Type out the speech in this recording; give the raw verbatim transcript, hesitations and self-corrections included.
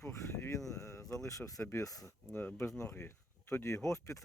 І він е, залишився без, е, без ноги. Тоді госпіталь.